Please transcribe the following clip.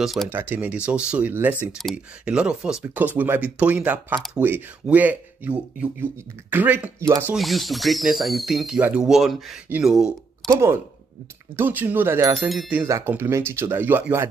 Just for entertainment. It's also a lesson to a lot of us, because we might be towing that pathway where you are so used to greatness and you think you are the one, you know, come on. Don't you know that there are certain things that complement each other? You are.